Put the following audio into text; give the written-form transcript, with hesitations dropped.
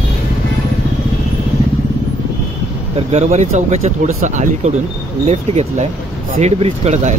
तर गरवारे चौकाच्या थोडंसं अलीकडून लेफ्ट घेतलाय झेड ब्रिजकडे जायला.